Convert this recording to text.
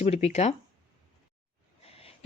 പിടിപ്പിക്കാം.